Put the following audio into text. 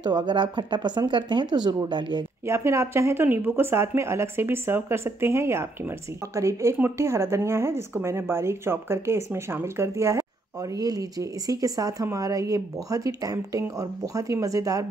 तो अगर आप खट्टा पसंद करते हैं तो ज़रूर डालिएगा, या फिर आप चाहें तो नींबू को साथ में अलग से भी सर्व कर सकते हैं, या आपकी मर्ज़ी। और करीब एक मुट्ठी हरा धनिया है जिसको मैंने बारीक चॉप करके इसमें शामिल कर दिया है। और ये लीजिए, इसी के साथ हमारा ये बहुत ही टेम्पटिंग और बहुत ही मज़ेदार।